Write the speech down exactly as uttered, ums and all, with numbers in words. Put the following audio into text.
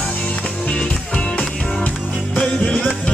Baby, let